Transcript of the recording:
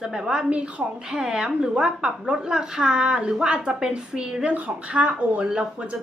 จะแบบว่ามีของแถมหรือว่าปรับลดราคา หรือว่าอาจจะเป็นฟรีเรื่องของค่าโอน เราควรจะ